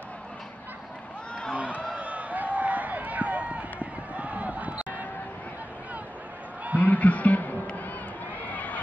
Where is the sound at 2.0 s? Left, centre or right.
Right.